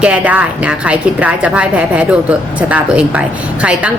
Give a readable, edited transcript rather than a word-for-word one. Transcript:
แก้ได้นะใครคิดร้ายจะพ่ายแพ้แพ้ดวงตัวชะตาตัวเองไป ใครตั้ง